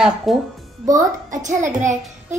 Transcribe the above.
आपको? बहुत अच्छा लग रहा है।